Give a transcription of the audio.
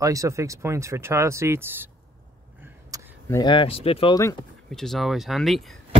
Isofix points for child seats. And they are split folding, which is always handy.